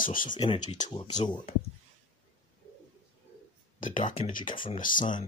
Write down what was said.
Source of energy to absorb. The dark energy comes from the sun.